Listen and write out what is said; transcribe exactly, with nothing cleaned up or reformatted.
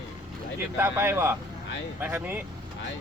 จิมตามไปบ่ ไป ไปทางนี้ ไป